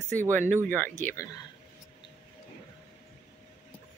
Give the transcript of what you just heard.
See what New York giving.